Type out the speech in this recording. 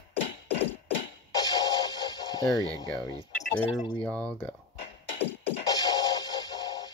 There you go. There we all go.